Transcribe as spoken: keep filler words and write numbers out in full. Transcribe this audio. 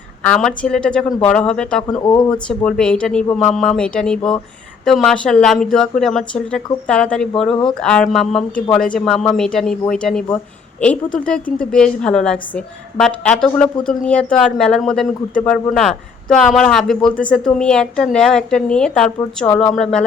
আমার ছেলেটা যখন বড় হবে তখন ও হচ্ছে বলবে এটা নিব মাম্মাম, এটা নিব। তো মাশাল্লাহ, আমি দোয়া করি আমার ছেলেটা খুব তাড়াতাড়ি বড় হোক আর মাম্মামকে বলে যে মাম্মাম এটা নিব, এটা নিব। এই পুতুলটা কিন্তু বেশ ভালো লাগছে, বাট এতগুলো পুতুল নিয়ে তো আর মেলার মধ্যে আমি ঘুরতে পারবো না। তো আমার হাবি বলতেছে তুমি একটা নেও, একটা নিয়ে তারপর চলো আমরা মেলা।